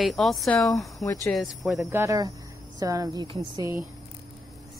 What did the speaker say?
Also, which is for the gutter. So I don't know if you can see.